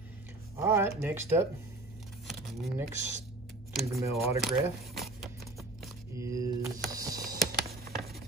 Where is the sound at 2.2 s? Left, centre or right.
Centre.